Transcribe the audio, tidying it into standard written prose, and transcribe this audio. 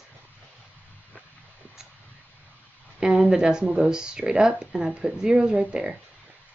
And the decimal goes straight up, and I put zeros right there.